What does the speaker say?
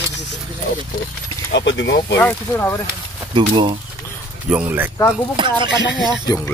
Apa dungo apa? Ah, situ apa deh? Dungo. Yonglek. Ke gubuk ya arah pandangnya ya. Yonglek.